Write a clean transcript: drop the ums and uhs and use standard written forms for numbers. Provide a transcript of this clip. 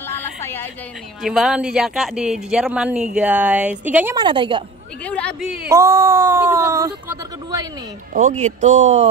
Ala-ala saya aja ini, Mas. Gimana di Jaka di Jerman nih guys. Iganya mana tadi, Kak? Iganya udah habis. Oh. Ini juga buntut kloter kedua ini. Oh gitu.